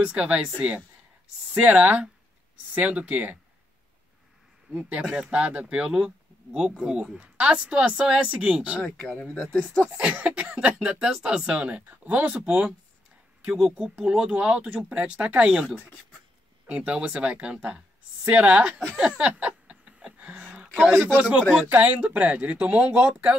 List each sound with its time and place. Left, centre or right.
0.0 s speech: centre
4.7 s speech: right
9.0 s speech: centre
9.9 s speech: centre
16.6 s speech: right
19.3 s a sound: centre
20.8 s speech: centre